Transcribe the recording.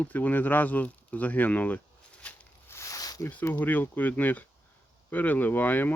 Вони зразу загинули. І всю горілку від них переливаємо.